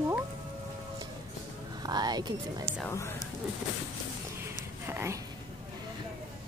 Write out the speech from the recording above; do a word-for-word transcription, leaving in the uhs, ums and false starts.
I can see myself. Hi.